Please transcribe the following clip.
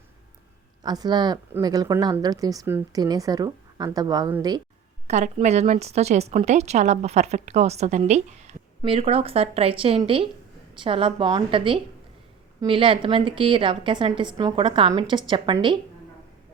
అసలు మిగలకుండా అందరూ తినేశారు, అంత బాగుంది. కరెక్ట్ మెజర్మెంట్స్తో చేసుకుంటే చాలా పర్ఫెక్ట్గా వస్తుందండి. మీరు కూడా ఒకసారి ట్రై చేయండి, చాలా బాగుంటుంది. మీలో ఎంతమందికి రవ్వ కేసరి అంటే ఇష్టమో కూడా కామెంట్ చేసి చెప్పండి.